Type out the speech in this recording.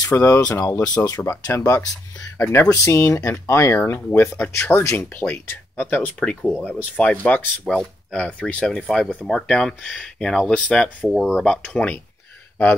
For those, and I'll list those for about 10 bucks. I've never seen an iron with a charging plate. I thought that was pretty cool. That was $5. Well, $3.75 with the markdown, and I'll list that for about 20.